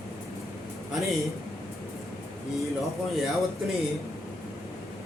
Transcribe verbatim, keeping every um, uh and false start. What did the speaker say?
అని ఈ లోకం యావత్తుని.